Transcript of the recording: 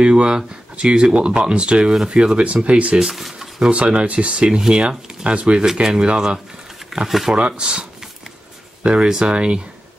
To use it, what the buttons do, and a few other bits and pieces. You'll also notice in here, as with again with other Apple products, there is a